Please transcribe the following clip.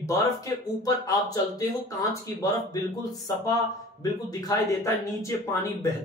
बर्फ के ऊपर आप चलते हो, कांच की बर्फ बिल्कुल सपा बिल्कुल दिखाई देता है, नीचे पानी बहता।